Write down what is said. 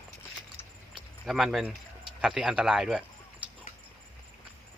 แล้วมันเป็นสัตว์ที่อันตรายด้วย